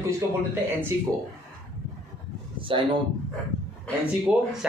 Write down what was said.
इसको बोल देते हैं एनसीको।